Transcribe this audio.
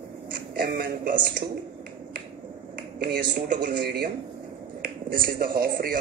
Mn plus 2 in a suitable medium. This is the half.